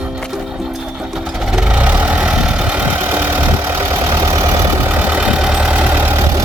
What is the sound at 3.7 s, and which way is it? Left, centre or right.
Vehicle, right.